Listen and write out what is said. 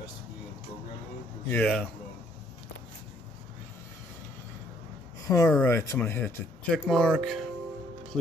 Has to be in program mode versus Yeah. Run. All right, so I'm going to hit the check mark.